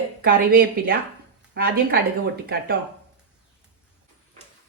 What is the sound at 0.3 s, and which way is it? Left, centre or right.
Speech, right.